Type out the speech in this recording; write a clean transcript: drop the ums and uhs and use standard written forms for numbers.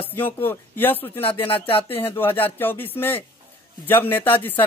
वासियों को यह सूचना देना चाहते हैं, 2024 में जब नेताजी।